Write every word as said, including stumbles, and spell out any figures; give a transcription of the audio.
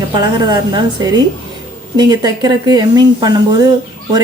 பழகிறதா இருந்தாலும் சரி, நீங்கள் தைக்கிறதுக்கு எம்மிங் பண்ணும்போது ஒரே.